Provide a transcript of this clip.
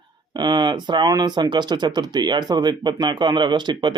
ಶ್ರಾವಣ ಸಂಕಷ್ಟ ಚತುರ್ಥಿ 2024, ಅಂದ್ರೆ ಆಗಸ್ಟ್ 20.